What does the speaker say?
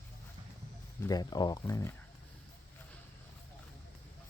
แดดออกนะเนี่ย